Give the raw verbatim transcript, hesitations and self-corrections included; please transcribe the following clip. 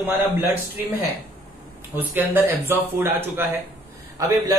तुम्हारा blood stream है उसके अंदर एब्जॉर्ब फूड आ चुका है। अब ये ब्लड।